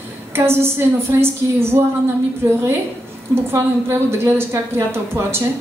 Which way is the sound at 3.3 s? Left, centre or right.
Right.